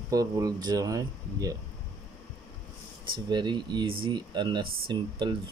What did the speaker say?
Will join here. It's very easy and a simple.